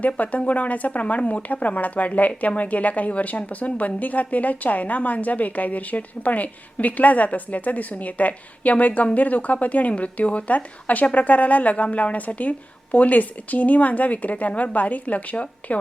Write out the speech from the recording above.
पतंग उडवण्याचं प्रमाण मोठ्या प्रमाणात वाढलं आहे. त्यामुळे गेल्या काही वर्षांपासून बंदी घातलेला चायना मांजा बेकायदेशीरपणे विकला जात असल्याचं दिसून येत आहे. यामुळे गंभीर दुखापती आणि मृत्यू होतात. अशा प्रकाराला लगाम लावण्यासाठी पोलीस चीनी मांजा विक्रेत्यांवर बारीक लक्ष ठेवणार.